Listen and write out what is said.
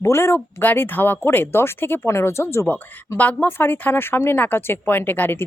Bolero গাড়ি ধাওয়া করে 10 থেকে 15 জন যুবক। বাগমা ফাঁড়ি থানার সামনে নাকা চেকপয়েন্টে গাড়িটি।